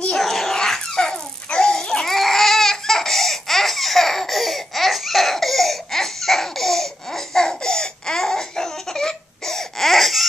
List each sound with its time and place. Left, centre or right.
0.1 s a sound: centre
1.5 s babbling: centre
2.0 s baby cry: centre